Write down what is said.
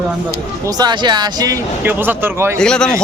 85, 80, কেউ 75 কয়। এগুলা দাম।